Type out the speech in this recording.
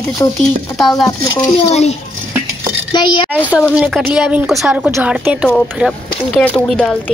तोती पता होगा आप लोग को। नहीं है। तो अब हमने कर लिया, अब इनको सारों को झाड़ते हैं तो फिर अब इनके लिए तूड़ी डालते हैं।